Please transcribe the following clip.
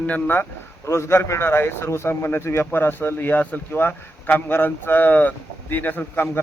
सर्वसामान्यांना रोजगार मिळणार आहे. सर्वसामान्यांचे व्यापार असेल, हे असेल किंवा कामगारांचा देणे असेल, कामगार.